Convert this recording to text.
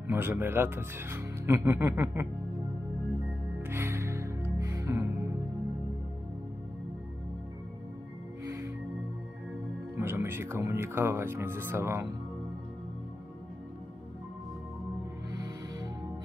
Możemy latać. Możemy się komunikować między sobą.